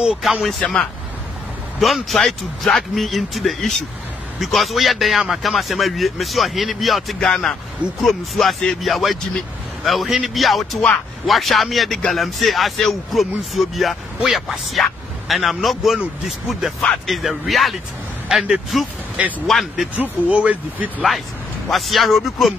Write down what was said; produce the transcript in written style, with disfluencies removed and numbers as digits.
Woka wo nsɛm a, don't try to drag me into the issue, because woyɛ dɛn a maka m'asɛm awie. Mesi ɔhene bi a ɔte Ghana, wo kurom nsuo asɛe bi a wagyi me. Ɔhene bi a wote hɔ a wahwɛ ame de galamsey asɛe wo kurom nsuo bi a, woyɛ kwasia. And I'm not going to dispute the fact, is the reality, and the truth is one. The truth will always defeat lies. Kwasia, hwɛ obi kurom.